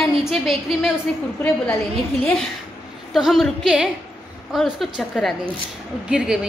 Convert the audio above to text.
नीचे बेकरी में उसने कुरकुरे बोला लेने के लिए, तो हम रुके और उसको चक्कर आ गई, वो गिर गई।